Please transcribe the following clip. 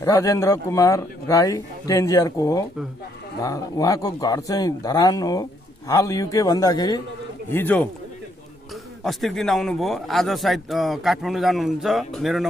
राजेन्द्र कुमार राई टेन्जियरको हो। उहाँको घर चाहिँ धरान हो। हाल युके भन्दाखेरि हिजो अस्तिको दिन आउनुभयो, आज सायद काठमाडौँ जानुहुन्छ। मेरो।